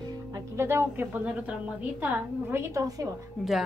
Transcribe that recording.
Aquí le tengo que poner otra almohadita, un rollito así, va. Ya.